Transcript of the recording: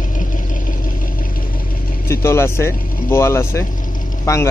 চিতল আছে, বোয়াল আছে, পাঙ্গাস।